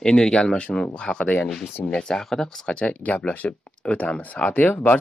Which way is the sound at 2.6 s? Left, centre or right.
Left.